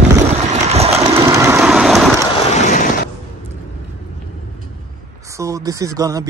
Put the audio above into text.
So this is gonna be